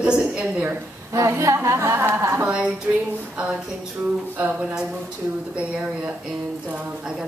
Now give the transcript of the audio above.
It doesn't end there. My dream came true when I moved to the Bay Area, and I got